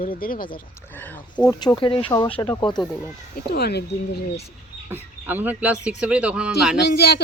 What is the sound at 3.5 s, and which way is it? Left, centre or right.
Speech, left.